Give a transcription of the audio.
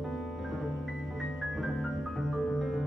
(no speech)